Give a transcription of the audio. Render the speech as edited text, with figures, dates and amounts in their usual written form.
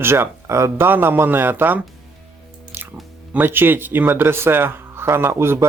Отже, дана монета, мечеть і медресе хана.